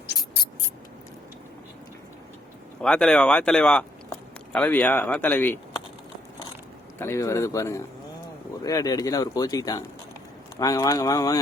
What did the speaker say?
வா தலைவா, வா தலைவா. தலைவியா? வா தலைவி. தலைவி வருது பாருங்க. ஒரே அடி அடிச்சுன்னா அவர் கோச்சிக்கிட்டாங்க. வாங்க வாங்க வாங்க வாங்க.